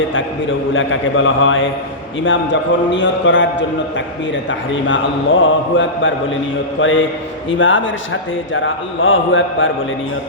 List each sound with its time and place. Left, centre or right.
0.7 s a man's voice: left
5.4 s a man's voice: left